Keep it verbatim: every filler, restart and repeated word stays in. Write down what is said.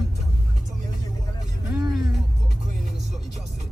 Mm.